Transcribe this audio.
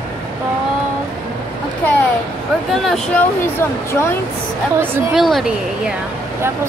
Ball. Okay, we're gonna show his joints. Possibility, yeah. Yeah.